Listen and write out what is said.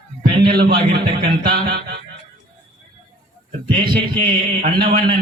ಬೆನ್ನೆಲುಬಾಗಿರ್ತಕ್ಕಂಥ, ದೇಶಕ್ಕೆ ಅನ್ನವನ್ನು.